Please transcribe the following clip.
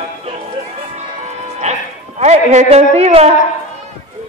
All right, here goes Eva.